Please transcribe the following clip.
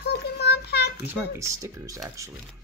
Pokemon pack. These might be stickers, actually.